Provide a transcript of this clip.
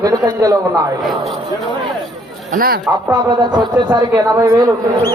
వెనుకంజలో ఉన్నాయి. అప్పా బ్రదర్స్ వచ్చేసరికి 80,000.